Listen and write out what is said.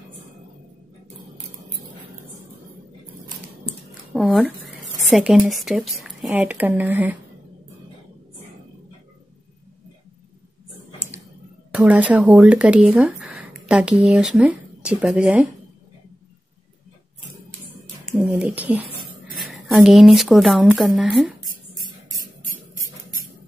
और second steps add करना है। थोड़ा सा होल्ड करिएगा ताकि ये उसमें चिपक जाए। ये देखिए, अगेन इसको राउंड करना है।